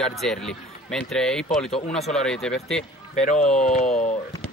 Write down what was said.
Garzerli, mentre Ippolito una sola rete per te, però.